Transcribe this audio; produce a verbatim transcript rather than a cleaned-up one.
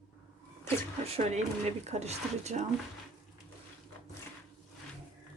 Tekrar şöyle elimle bir karıştıracağım.